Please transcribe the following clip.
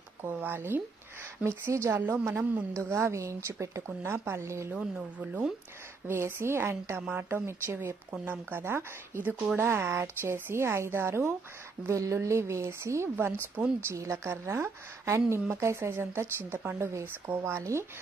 వేపుకోవాలి. మిక్సీ జార్లో మనం ముందుగా వేయించి పెట్టుకున్న పల్లీలు, నువ్వులు వేసి అండ్ టమాటో మిర్చి వేపుకున్నాం కదా, ఇది కూడా యాడ్ చేసి 5-6 వెల్లుల్లి వేసి 1 స్పూన్ జీలకర్ర అండ్ నిమ్మకాయ సైజ్ అంతా చింతపండు వేసుకోవాలి.